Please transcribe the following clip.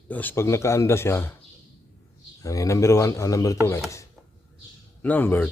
Tapos pag nakaanda siya, number 1, number 2 guys. Number